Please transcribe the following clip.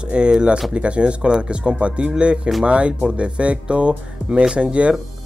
Las aplicaciones con las que es compatible: Gmail por defecto, Messenger.